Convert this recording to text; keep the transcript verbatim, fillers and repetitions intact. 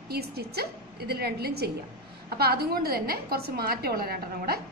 ഈ സ്റ്റിച്ച് ഇതിൽ രണ്ടിലും ചെയ്യാം. അപ്പോൾ അതുകൊണ്ട് തന്നെ കുറച്ച് മാറ്റമുള്ള രണ്ടെണ്ണം കൂടെ.